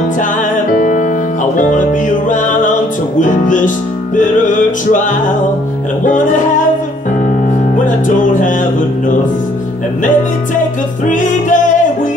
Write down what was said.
Time. I wanna be around to win this bitter trial, and I wanna have it when I don't have enough, and maybe take a 3-day.